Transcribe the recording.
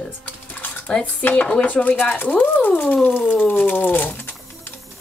Let's see which one we got. Ooh!